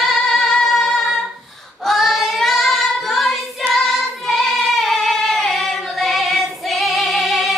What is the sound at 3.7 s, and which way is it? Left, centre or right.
Singing, centre.